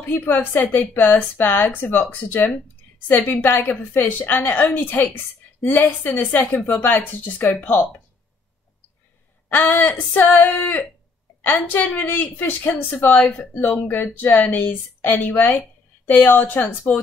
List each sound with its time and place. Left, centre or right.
0.0 s a woman's voice: left
9.5 s speech: left